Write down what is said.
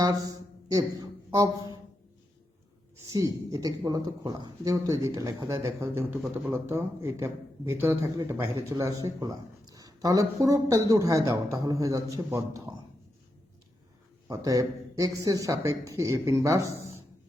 F of C, এটা কি বলতো? খোলা। যেহেতু এই যেটা লেখা যায়, দেখো, যেহেতু কত বলতো, এটা ভিতরে থাকলে এটা বাইরে চলে আসে, খোলা। তাহলে পূরকটা যদি উঠায় দাও, তাহলে হয়ে যাচ্ছে বদ্ধ। অতএব এক্স এর সাপেক্ষে এফ ইনভার্স।